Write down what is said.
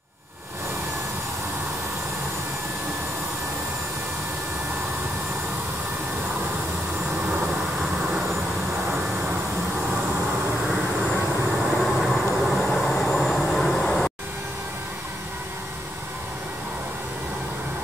(no speech)